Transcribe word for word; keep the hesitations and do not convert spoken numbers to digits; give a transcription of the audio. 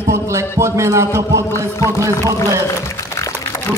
Potlek, poďme na to, potlesk, potlesk, potlesk.